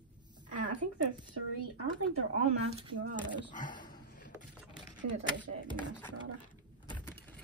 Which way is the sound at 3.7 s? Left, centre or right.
Left.